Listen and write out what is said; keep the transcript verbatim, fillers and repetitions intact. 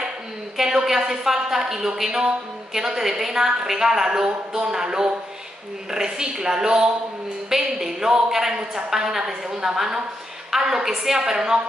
Qué es lo que hace falta y lo que no, que no te dé pena, regálalo, dónalo, recíclalo, véndelo, que ahora hay muchas páginas de segunda mano, haz lo que sea, pero no.